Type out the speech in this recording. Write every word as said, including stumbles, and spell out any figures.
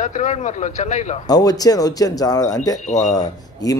తిరువాన్మియూర్లో, చెన్నైలో? వచ్చాను వచ్చాను చాలా అంటే ఈ.